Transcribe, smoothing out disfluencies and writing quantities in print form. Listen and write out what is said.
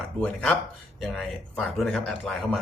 ากด้วยนะครับ ยังไงฝากด้วยนะครับ add ไลน์เข้ามา